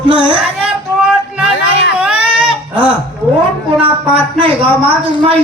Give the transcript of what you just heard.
नाही. अरे पोट नाही हो. हा. कोण कोणा पाठ नाही गाव माझं.